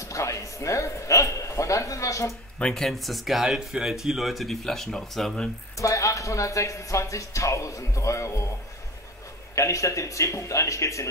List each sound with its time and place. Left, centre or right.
0.0 s a sound: left
2.7 s speech: centre
5.8 s speech: left
9.6 s speech: left